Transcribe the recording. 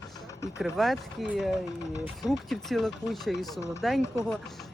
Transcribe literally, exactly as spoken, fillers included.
І креветки, і фруктів ціла куча, і солоденького.